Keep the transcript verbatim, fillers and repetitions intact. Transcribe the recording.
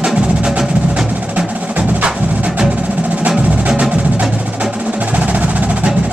(no speech)